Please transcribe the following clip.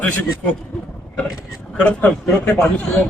봐주시고 그렇게 봐주시면.